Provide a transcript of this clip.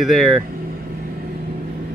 There.